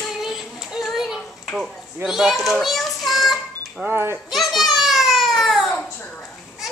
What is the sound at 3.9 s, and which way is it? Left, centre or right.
Speech, right.